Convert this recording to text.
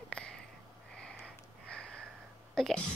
Okay.